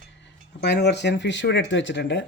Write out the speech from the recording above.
അപ്പോൾ അതിന് കുറച്ച് ഞാൻ ഫിഷ് ഇവിടെ എടുത്ത് വെച്ചിട്ടുണ്ട്.